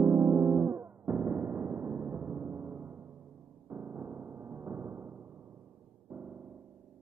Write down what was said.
(no speech)